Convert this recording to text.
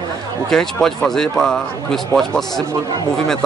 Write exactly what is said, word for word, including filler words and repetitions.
O que a gente pode fazer para que o esporte possa se movimentar.